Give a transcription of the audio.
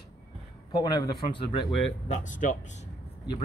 Put one over the front of the brickwork, that stops your